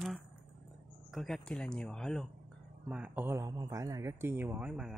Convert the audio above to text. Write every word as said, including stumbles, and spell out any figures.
Có rất chi là nhiều ổi luôn. Mà ủa lộn, không phải là rất chi nhiều ổi mà là.